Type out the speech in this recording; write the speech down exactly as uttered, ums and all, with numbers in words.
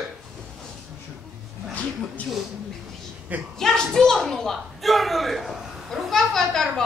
Я ж дернула. Дернули! Рукав и оторвал.